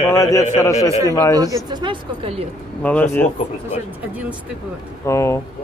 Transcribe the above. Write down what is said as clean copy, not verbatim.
Молодец, хорошо снимаешь. Блогер, ты знаешь, сколько лет? Молодец. Вовка прискаче. 11-й год. О.